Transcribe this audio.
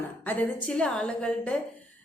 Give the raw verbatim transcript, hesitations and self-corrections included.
അതായത് ചില ആളുകളുടെ.